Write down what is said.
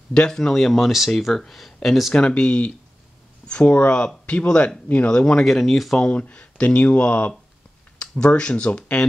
Definitely a money saver, and it's gonna be for people that, you know, they want to get a new phone, the new versions of